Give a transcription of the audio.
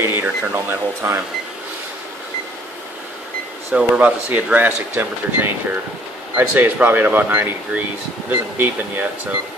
Radiator turned on that whole time. So we're about to see a drastic temperature change here. I'd say it's probably at about 90 degrees. It isn't beeping yet, so.